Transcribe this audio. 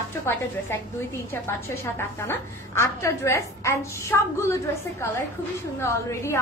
মাত্র কয়টা ড্রেস? 1, 2, 3, 4, 5, 6, 7, 8টা না, 8টা ড্রেস। এন্ড সবগুলো ড্রেসের কালার খুবই সুন্দর অলরেডি।